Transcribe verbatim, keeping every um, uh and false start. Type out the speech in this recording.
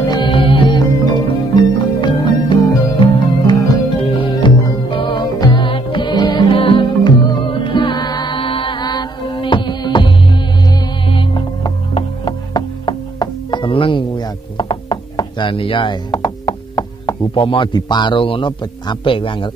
Seneng kuwi aku. Jane yae. Upama diparo ngono apik kuwi angger.